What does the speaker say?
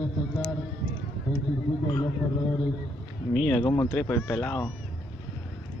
Respetar el circuito de los corredores. Mira cómo trepa el pelado.